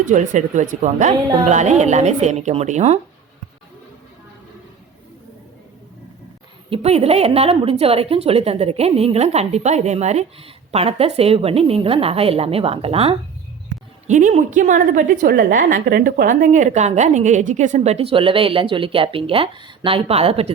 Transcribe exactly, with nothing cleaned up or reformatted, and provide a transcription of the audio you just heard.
Jewels எடுத்து வச்சுக்கோங்க. உங்களாலையும் எல்லாமே சேமிக்க முடியும். இப்போ இதில் என்னால் முடிஞ்ச வரைக்கும் சொல்லி தந்திருக்கேன். நீங்களும் கண்டிப்பாக இதே மாதிரி பணத்தை சேவ் பண்ணி நீங்களும் நகை எல்லாமே வாங்கலாம். இனி முக்கியமானது பற்றி சொல்லலை. எனக்கு ரெண்டு குழந்தைங்க இருக்காங்க. நீங்கள் எஜுகேஷன் பற்றி சொல்லவே இல்லைன்னு சொல்லி கேட்பீங்க. நான் இப்போ அதை பற்றி.